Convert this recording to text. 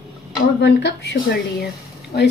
और 1 cup sugar ली है। और